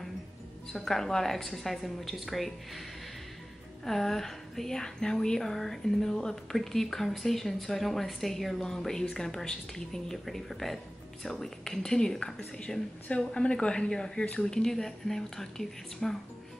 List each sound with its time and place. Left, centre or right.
0.7 s a woman's voice: centre
3.8 s speech: centre